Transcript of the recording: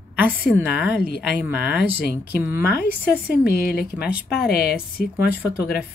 Assinale a imagem que mais se assemelha, que mais parece com as fotografias.